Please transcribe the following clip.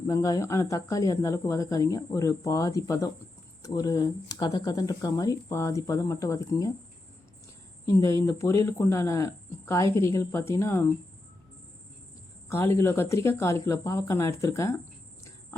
வெங்காயம். ஆனால் தக்காளி அந்த அளவுக்கு வதக்காதீங்க. ஒரு பாதி பதம், ஒரு கதை கதைன்னு இருக்க மாதிரி பாதி பதம் மட்டும் வதக்கிங்க. இந்த பொரியலுக்கு உண்டான காய்கறிகள் பார்த்திங்கன்னா 1/4 கிலோ கத்திரிக்காய், 1/4 கிலோ பாவக்காய் நான் எடுத்திருக்கேன்.